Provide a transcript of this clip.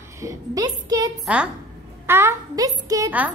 Biscuit. A. A biscuit. A.